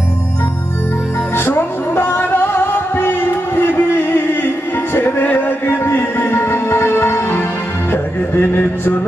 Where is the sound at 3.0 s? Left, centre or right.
Left.